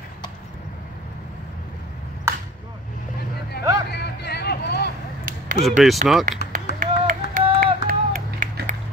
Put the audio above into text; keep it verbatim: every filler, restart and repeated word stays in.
There's a base knock.